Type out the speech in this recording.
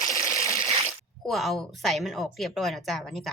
คั่วเอาไส้มันออกเรียบร้อยแล้วจ้า บัดนี้ก็